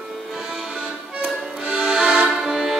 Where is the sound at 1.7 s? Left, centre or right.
Right.